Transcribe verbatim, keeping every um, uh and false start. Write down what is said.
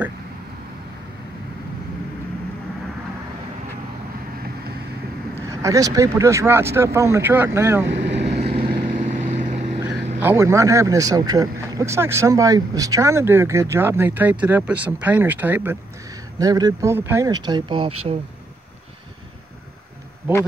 I guess people just write stuff on the truck now. I wouldn't mind having this old truck. Looks like somebody was trying to do a good job and they taped it up with some painter's tape, but never did pull the painter's tape off. So, boy,